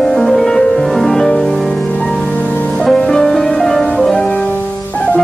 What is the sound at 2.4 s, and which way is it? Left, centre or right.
Music, left.